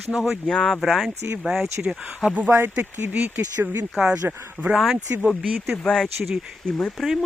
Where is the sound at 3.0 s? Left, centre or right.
Right.